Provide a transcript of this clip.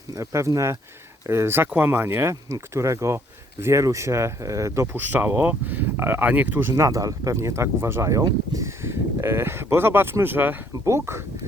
Pewne zakłamanie, którego wielu się dopuszczało, a niektórzy nadal pewnie tak uważają. Bo zobaczmy, że Bóg